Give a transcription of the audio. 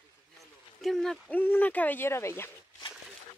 Tiene una cabellera bella.